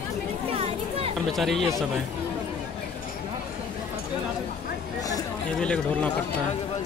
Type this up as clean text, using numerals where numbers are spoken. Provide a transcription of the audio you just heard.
बेचारे ये सब है, ये भी लेकर ढोलना पड़ता है।